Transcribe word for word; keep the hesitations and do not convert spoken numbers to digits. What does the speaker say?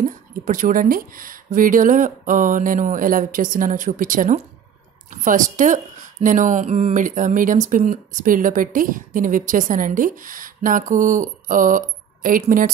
ఇప్పుడు చూడండి, వీడియోలో నేను ఎలా విప్ చేస్తున్నానో చూపించాను. ఫస్ట్ నేను మీడియం స్పీ స్పీడ్లో పెట్టి దీన్ని విప్ చేశానండి. నాకు ఎయిట్ మినిట్స్.